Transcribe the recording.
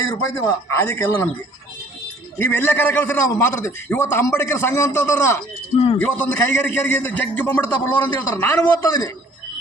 5 ರೂಪಾಯಿ ಆದಿಕ್ಕೆಲ್ಲ ನಮಗೆ. ನೀವು ಎಲ್ಲೇ ಕರೆ ಕಳ್ಸ್ರಿ, ನಾವು ಮಾತಾಡ್ತೀವಿ. ಇವತ್ತು ಅಂಬೇಡ್ಕರ್ ಸಂಘ ಅಂತದಾರ, ಇವತ್ತೊಂದು ಕೈಗಾರಿಕೆಯರಿಗೆ ಜಗ್ಗಿ ಬಂದ್ಬಿಡ್ತಪ್ಪ ಲೋನ್ ಅಂತ ಹೇಳ್ತಾರೆ. ನಾನು ಓದ್ತಾ ಇದೀನಿ.